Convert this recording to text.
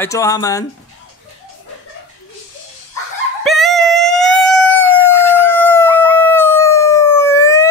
来抓他们。